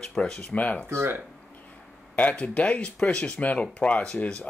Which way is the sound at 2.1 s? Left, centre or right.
Left.